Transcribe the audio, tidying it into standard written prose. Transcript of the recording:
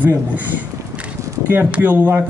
Vemos, quer pelo acto.